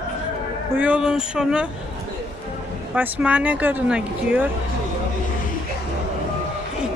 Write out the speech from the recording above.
Bu yolun sonu Basmane Garı'na gidiyor.